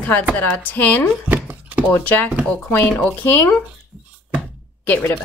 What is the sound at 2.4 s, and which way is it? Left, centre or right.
Speech, centre.